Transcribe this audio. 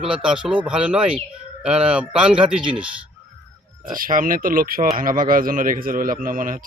এগুলো তো আসলেও ভালো নয়, প্রাণঘাতী জিনিস। সামনে তো লোকসভা হাঙ্গামা করার জন্য রেখেছে বলে আপনার মনে হচ্ছে?